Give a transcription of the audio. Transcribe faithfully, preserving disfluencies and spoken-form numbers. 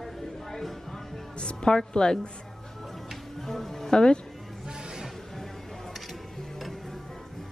Spark plugs. A ver.